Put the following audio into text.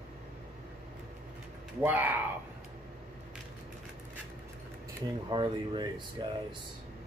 Wow. King Harley Race, guys.